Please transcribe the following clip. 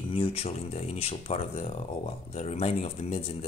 neutral in the initial part of the, oh well, the remaining of the mids in